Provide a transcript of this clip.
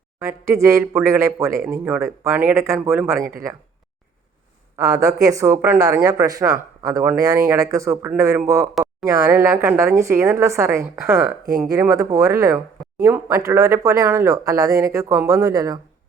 മറ്റ് ജയിൽ പുള്ളികളെ പോലെ നിന്നോട് പണിയെടുക്കാൻ പോലും പറഞ്ഞിട്ടില്ല. അതൊക്കെ സൂപ്രണ്ട് അറിഞ്ഞാൽ പ്രശ്നമാണ്. അതുകൊണ്ട് ഞാൻ ഈ ഇടയ്ക്ക് സൂപ്രണ്ട് വരുമ്പോൾ ഞാനെല്ലാം കണ്ടറിഞ്ഞ് ചെയ്യുന്നുണ്ടല്ലോ സാറേ. എങ്കിലും അത് പോരല്ലോ. നീയും മറ്റുള്ളവരെ പോലെയാണല്ലോ, അല്ലാതെ നിനക്ക് കൊമ്പൊന്നുമില്ലല്ലോ.